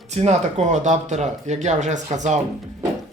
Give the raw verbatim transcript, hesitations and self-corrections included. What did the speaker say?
Ціна такого адаптера, як я вже сказав,